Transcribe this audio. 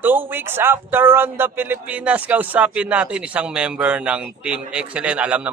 2 weeks after Ronda Pilipinas, kausapin natin isang member ng Team Excellent. Alam na.